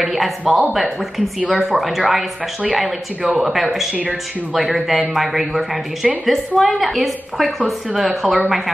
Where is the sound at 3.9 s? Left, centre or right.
Right.